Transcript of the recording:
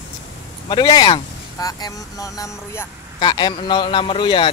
Meruya yang? KM 06 Meruya. KM 06 Meruya.